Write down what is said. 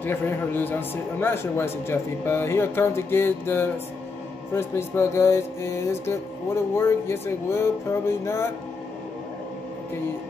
Jeffrey Hurlose. I'm not sure why I said Jeffrey, but here comes to get the first place spot, guys. And it's good. Will it work? Yes, it will. Probably not. Okay.